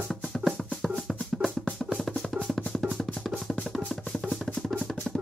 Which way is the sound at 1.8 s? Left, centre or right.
Centre.